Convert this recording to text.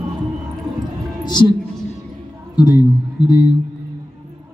Check. Hello, hello.